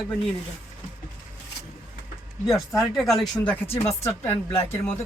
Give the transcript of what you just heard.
লাগবে নিয়ে নেবেন। ভিউয়ার্স, আরেকটা কালেকশন দেখাচ্ছি মাস্টার্ড অ্যান্ড ব্ল্যাকের মধ্যে।